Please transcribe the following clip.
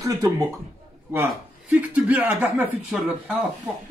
قتلت أمك. واه فيك تبيعها كاع ما فيكش الربح.